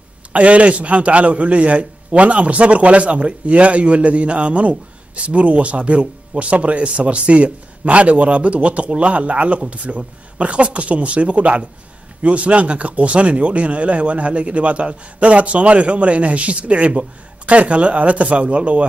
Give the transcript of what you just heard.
Ayaa Ilahi subxana wa tacala wuxuu leeyahay, waana amr sabrka, waa lees amray: yaa ayuha aladiina aamanuu isbiruu wasaabiruu, war sabra ee sabarsiiya. Maxaa dhe? Waraabitu wattaquu llaha lacalakum tuflixuun. Marka qof kastoo musiibo ku dhacda yo islaamkan ka quusanin, yo dhihina Ilahay waana halay dhibaata. Dad hadda Soomaaliya waxay u malaya inaa heshiiska dhiciba khayrka ala tafaa'ul waa la.